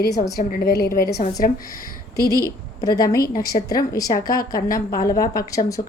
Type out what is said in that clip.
సంవత్సరం 2025 సంవత్సరం. తిది ప్రథమి, నక్షత్రం విశాఖ, కర్ణం బాలవ, పక్షం.